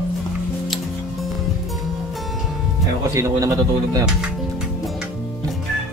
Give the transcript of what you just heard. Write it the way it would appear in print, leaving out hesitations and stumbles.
Ewan ko sino una matutulog na.